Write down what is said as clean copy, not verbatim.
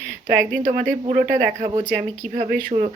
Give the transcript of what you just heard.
তো একদিন তোমাদের পুরোটা দেখাবো যে আমি কিভাবে।